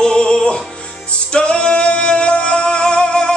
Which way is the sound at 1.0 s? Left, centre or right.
Left.